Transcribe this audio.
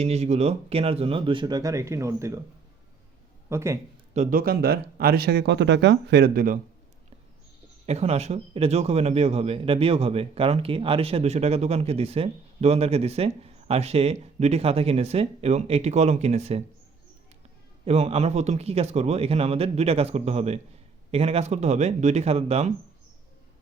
জিনিসগুলো কেনার জন্য 200 টাকার একটি নোট দিল। ওকে, তো দোকানদার আরিশাকে কত টাকা ফেরত দিল? এখন আসো, এটা যোগ হবে না বিয়োগ হবে? এটা বিয়োগ হবে, কারণ কি আরিশা 200 টাকা দোকানদারকে দিছে, আর সে দুইটি খাতা কিনেছে এবং একটি কলম কিনেছে। এবং আমরা প্রথম কী কাজ করব? এখানে আমাদের দুইটা কাজ করতে হবে। এখানে কাজ করতে হবে দুইটি খাতার দাম।